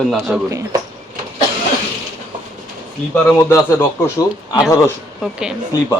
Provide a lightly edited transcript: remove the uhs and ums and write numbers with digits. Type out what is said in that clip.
না আশা করি। স্লিপারের মধ্যে আছে ডক্টর শু 1800। স্লিপার।